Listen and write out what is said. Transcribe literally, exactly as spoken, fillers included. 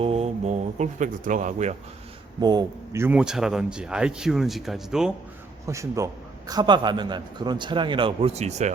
뭐 골프백도 들어가고요. 뭐 유모차라든지 아이 키우는 집까지도 훨씬 더 커버 가능한 그런 차량이라고 볼 수 있어요.